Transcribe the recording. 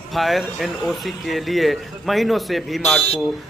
Fire NOC के लिए महीनों से वी मार्ट को।